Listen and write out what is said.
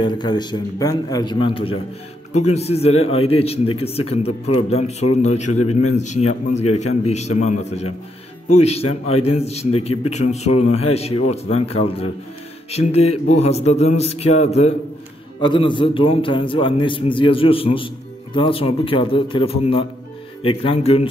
Değerli kardeşlerim, ben Ercüment Hoca. Bugün sizlere aile içindeki sıkıntı, problem, sorunları çözebilmeniz için yapmanız gereken bir işlemi anlatacağım. Bu işlem aileniz içindeki bütün sorunu, her şeyi ortadan kaldırır. Şimdi bu hazırladığımız kağıdı adınızı, doğum tarihinizi ve anne isminizi yazıyorsunuz. Daha sonra bu kağıdı telefonla ekran görüntüsü